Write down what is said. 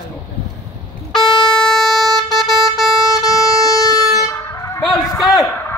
Polska!